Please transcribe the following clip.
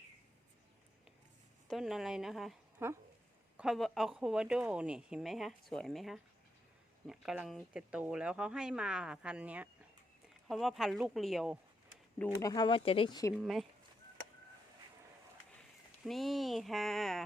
ต้นอะไรนะคะฮะ อะโวคาโดนี่เห็นไหมคะสวยไหมคะ เนี่ยกำลังจะโตแล้วเขาให้มาค่ะพันธุ์เนี้ย เขาว่าพันธุ์ลูกเลียว ดูนะคะว่าจะได้ชิมไหม นี่ค่ะ